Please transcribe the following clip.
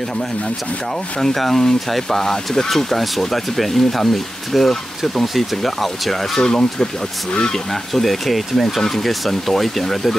因为它们很难长高。刚刚才把这个竹竿锁在这边，因为它每这个东西整个凹起来，所以弄这个比较直一点啊，所以可以这边中间可以伸多一点，rather。